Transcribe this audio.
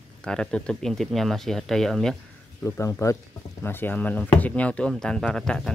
Karet tutup intipnya masih ada ya Om ya. Lubang baut masih aman Om. Fisiknya utuh Om, tanpa retak.